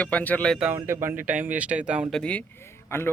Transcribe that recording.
పంచర్లు అవుతూ ఉంటే బండి టైం వేస్ట్ అవుతూ ఉంటుంది.